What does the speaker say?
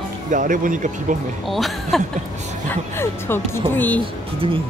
근데 아래 보니까 비범해. 저 기둥이. 기둥이.